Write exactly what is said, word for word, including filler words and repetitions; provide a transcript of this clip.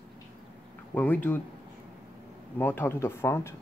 When we do Motao to the front,